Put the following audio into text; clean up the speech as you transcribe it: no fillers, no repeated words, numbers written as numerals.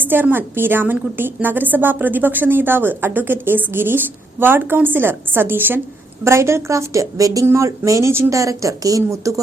Chairman P Ramankutty, നഗരസഭാ പ്രതിപക്ഷ നേതാവ് advocate S Girish, ward councillor Satheesan, bridal craft wedding mall managing director K N.